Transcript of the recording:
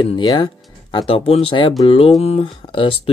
Ya, ataupun saya belum setuju.